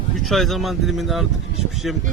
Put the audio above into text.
3 ay zaman diliminde artık hiçbir şeyim.